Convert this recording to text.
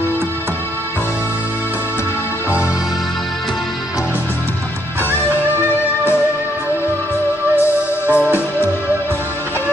(no speech)